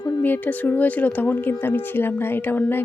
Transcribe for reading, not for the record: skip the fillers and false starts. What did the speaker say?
যখন বিয়েটা শুরু হয়েছিল তখন কিন্তু আমি ছিলাম না, এটা অন্য।